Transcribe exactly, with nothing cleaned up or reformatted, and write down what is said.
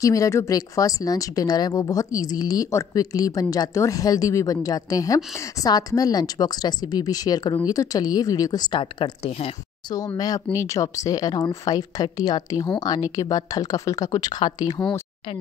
कि मेरा जो breakfast, lunch, dinner है वो बहुत इजीली और क्विकली बन जाते हैं और हेल्दी भी बन जाते हैं। साथ में lunch box recipe भी शेयर करूँगी। तो चलिए वीडियो को स्टार्ट करते हैं। सो, मैं अपनी जॉब से around five thirty आती हूँ। आने के बाद हल्का फुल्का कुछ खाती हूँ एंड।